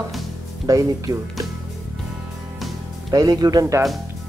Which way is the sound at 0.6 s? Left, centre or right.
Right.